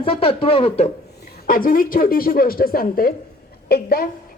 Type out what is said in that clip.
तत्व होतं. अजून एक छोटीशी गोष्ट सांगते. एकदा.